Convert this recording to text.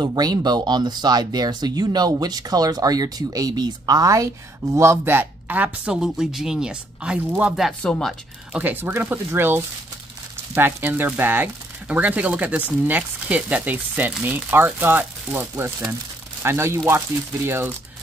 The rainbow on the side there, so you know which colors are your two ABs. I love that. Absolutely genius. I love that so much. Okay, so we're gonna put the drills back in their bag, and we're gonna take a look at this next kit that they sent me. Artdott, look, listen, I know you watch these videos.